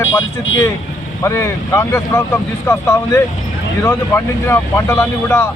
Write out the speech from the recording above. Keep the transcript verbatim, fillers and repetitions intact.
పరిస్థితికి మరి కాంగ్రెస్ ప్రభుత్వం తీసుకొస్తా ఉంది. ఈరోజు పండించిన పంటలన్నీ కూడా.